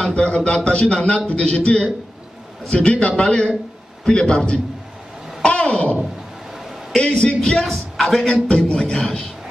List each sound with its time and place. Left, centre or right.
0.1 s speech: left
5.4 s a sound: left
6.6 s a sound: centre
7.0 s speech: left
7.7 s speech: centre
8.5 s speech: left
8.9 s speech: centre